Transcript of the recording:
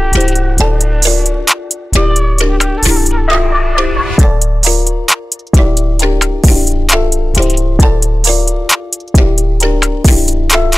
(no speech)